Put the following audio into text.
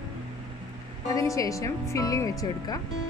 അതിനുശേഷം ഫില്ലിംഗ് വെച്ച് കൊടുക്കുക.